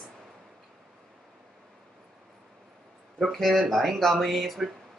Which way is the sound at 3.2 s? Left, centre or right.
Centre.